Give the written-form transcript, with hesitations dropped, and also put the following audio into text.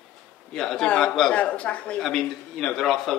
Yeah, I don't. No, exactly. I mean, you know, there are